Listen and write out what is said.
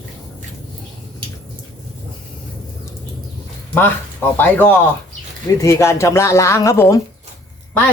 มาต่อไปก็วิธีการชำระล้างครับผม